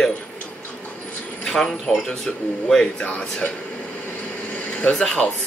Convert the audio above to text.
汤头就是五味杂陈，可是好吃。